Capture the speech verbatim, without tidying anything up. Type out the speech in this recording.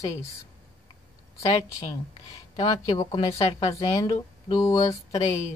Vocês certinho. Então, aqui eu vou começar fazendo duas, três.